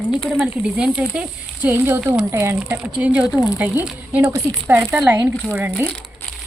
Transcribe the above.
అన్నీ కూడా మనకి డిజైన్స్ అయితే చేంజ్ అవుతూ ఉంటాయి అంట, చేంజ్ అవుతూ ఉంటాయి. నేను ఒక 6 పెడతా లైన్కి చూడండి.